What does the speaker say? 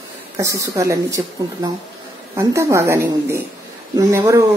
కష్ట సుఖాలన్నీ చెప్పుకుంటున్నాం, అంతా బాగానే ఉంది. నన్నెవరు